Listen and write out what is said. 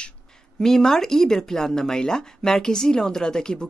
Mimar iyi bir planlamayla merkezi Londra'daki bu